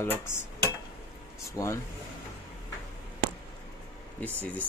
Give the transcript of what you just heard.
Lux one. This is the